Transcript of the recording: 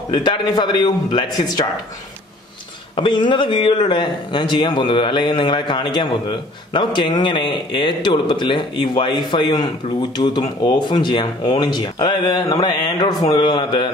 Without any further ado, let's get start. അപ്പോൾ ഇന്നത്തെ വീഡിയോയിലൂടെ ഞാൻ ചെയ്യാൻ പോകുന്നത്, അല്ലെങ്കിൽ നിങ്ങളെ കാണിക്കാൻ പോകുന്നത്, നമുക്കെങ്ങനെ ഏറ്റവും എളുപ്പത്തിൽ ഈ വൈഫൈയും ബ്ലൂടൂത്തും ഓഫും ചെയ്യാം ഓണും ചെയ്യാം. അതായത് നമ്മുടെ ആൻഡ്രോയിഡ് ഫോണുകളിനകത്ത്.